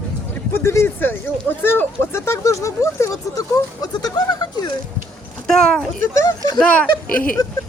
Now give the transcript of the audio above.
І подивіться, оце так должно бути, оце тако ви хотіли? Да, Оце так? Да.